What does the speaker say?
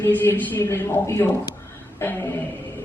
Şiirlerim yok.